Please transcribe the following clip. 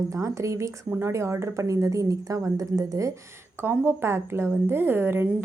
தான் 3 வீக்ஸ் முன்னாடி ஆர்டர் பண்ணியிருந்தது, இன்றைக்கி தான் வந்திருந்தது. காம்போ பேக்கில் வந்து 2.